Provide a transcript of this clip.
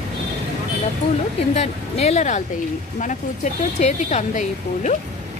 ఇలా పూలు కింద నేల రాలుతాయి. ఇవి మనకు చెట్టు చేతికి అందాయి ఈ పూలు.